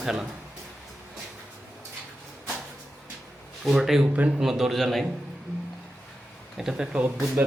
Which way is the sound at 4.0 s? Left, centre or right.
Centre.